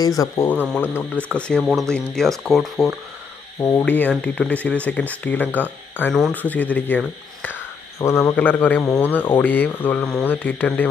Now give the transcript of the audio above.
അപ്പോൾ നമ്മളിന്ന് ഡിസ്കസ് ചെയ്യാൻ പോകുന്നത് India squad for ODI and T20 series against Sri Lanka announce ചെയ്തിരിക്കുകയാണ്. അപ്പോൾ നമുക്കെല്ലാവർക്കും അറിയാം, 3 ODIയും അതുപോലെ തന്നെ 3 T20യും.